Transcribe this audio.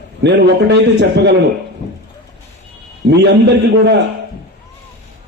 నేను ఒకటైతే చెప్పగలను, మీ అందరికీ కూడా.